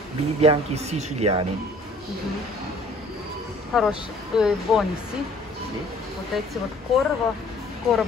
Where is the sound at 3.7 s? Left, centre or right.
Centre.